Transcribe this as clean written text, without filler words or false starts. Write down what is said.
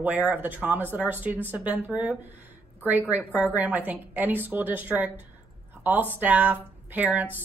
Aware of the traumas that our students have been through. Great, great program. I think any school district, all staff, parents,